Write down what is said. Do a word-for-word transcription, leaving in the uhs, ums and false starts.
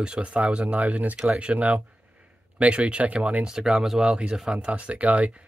To a thousand knives in his collection now. Make sure you check him out on Instagram as well. He's a fantastic guy.